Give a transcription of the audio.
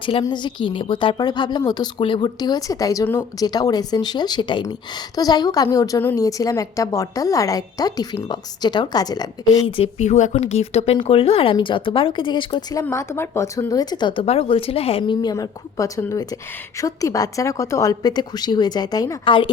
ছিলাম না যে কী নেবো। তারপরে ভাবলাম ও তো স্কুলে ভর্তি হয়েছে, তাই জন্য যেটা ওর এসেনশিয়াল সেটাই নিই। তো যাই হোক, আমি ওর জন্য নিয়েছিলাম একটা বটল আর একটা টিফিন বক্স, যেটা ওর কাজে লাগবে। এই যে পিহু এখন গিফট ওপেন করলো, আর আমি যতবার ওকে জিজ্ঞেস করছিলাম মা তোমার পছন্দ হয়েছে, ততবারও বলছিল হ্যাঁ মিমি আমার খুব পছন্দ হয়েছে। সত্যি বাচ্চারা কত অল্পেতে খুশি হয়ে যায়, তাই না? আর